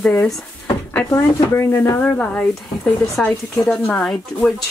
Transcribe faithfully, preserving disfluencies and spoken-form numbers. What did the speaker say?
This. I plan to bring another light if they decide to kid at night, which